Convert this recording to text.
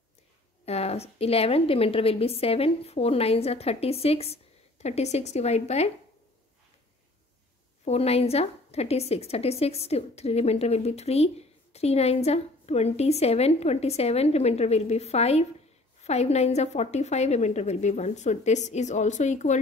11, remainder will be 7. 4 9s are 36, 36 divided by 4 9s are 36, 36, 3 remainder will be 3, 3 9s are 27, 27 remainder will be 5, 5 9s are 45, remainder will be 1. So this is also equal.